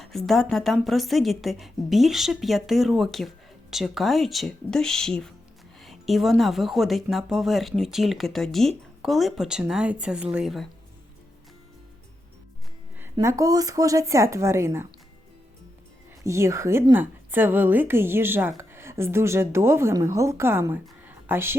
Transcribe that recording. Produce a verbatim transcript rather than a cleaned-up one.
Здатна там просидіти більше п'яти років, чекаючи дощів. І вона виходить на поверхню тільки тоді, коли починаються зливи. На кого схожа ця тварина? Єхидна – це великий їжак з дуже довгими голками, а ще